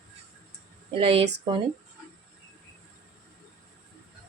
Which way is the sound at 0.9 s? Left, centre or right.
Right.